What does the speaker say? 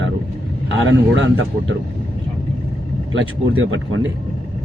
Horn కూడా అంత కొట్టరు. క్లచ్ పూర్తిగా పట్టుకోండి.